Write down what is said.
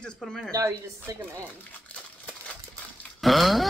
Just put them in here. No, you just stick them in. Huh?